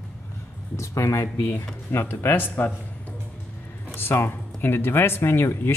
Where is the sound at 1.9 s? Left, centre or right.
Left.